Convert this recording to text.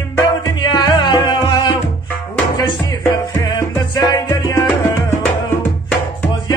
بەو دنیاوە و کەشتی غەرقم لە چای دەریاوە. خۆزیا.